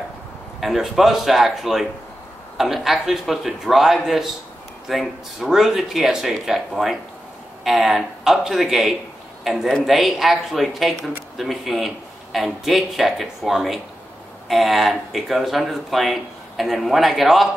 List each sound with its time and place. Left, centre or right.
0.6 s speech: centre